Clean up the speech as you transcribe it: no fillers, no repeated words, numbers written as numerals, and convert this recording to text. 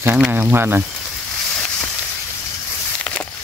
Sáng nay không hên rồi.